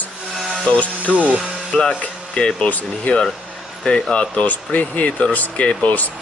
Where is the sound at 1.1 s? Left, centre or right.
Centre; by 6.1 s left.